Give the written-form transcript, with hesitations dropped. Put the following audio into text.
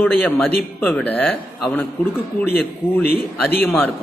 மதிப்பை விட அவனுக்கு கொடுக்கக்கூடிய கூலி அதிகமாக இருக்கும்.